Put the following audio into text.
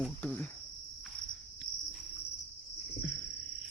ஓட்டுது.